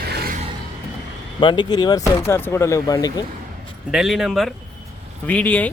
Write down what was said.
బండికి reverse sensors కూడా లేవు బండికి. Delhi number, VDI.